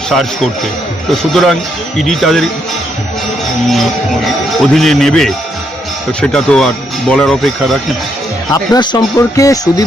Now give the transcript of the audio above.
Search করতে। তো সুতরাং ইডি তাদের অধীনে নেবে, তো সেটা তো আর বলার অপেক্ষা রাখে না। আপনার সম্পর্কে সুদীপ।